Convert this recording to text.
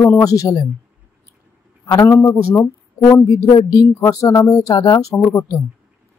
1879 সালে। 58 নম্বর প্রশ্ন, কোন বিদ্রোহে ডিং খরচা নামে চাঁদা সংগ্রহ করত?